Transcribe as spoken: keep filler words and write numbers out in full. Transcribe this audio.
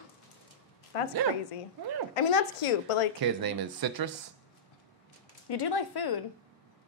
That's Yeah. crazy. I mean, that's cute, but like, Kid's name is Citrus. You do like food.